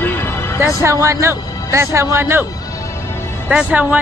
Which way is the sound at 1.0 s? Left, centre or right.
Right.